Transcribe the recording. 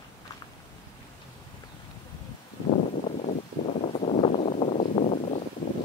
(no speech)